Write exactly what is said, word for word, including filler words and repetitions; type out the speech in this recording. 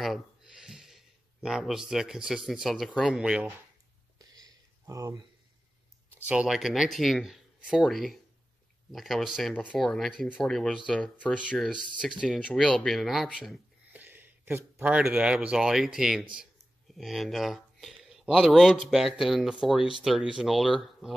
Hub. That was the consistency of the chrome wheel. Um, so like in nineteen forty, like I was saying before, nineteen forty was the first year of sixteen inch wheel being an option. Because prior to that, it was all eighteens. And uh, a lot of the roads back then in the forties, thirties, and older,